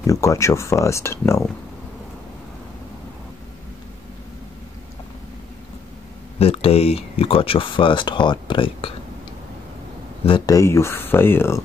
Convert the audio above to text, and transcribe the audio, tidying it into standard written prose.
You got your first no. The day you got your first heartbreak. The day you failed.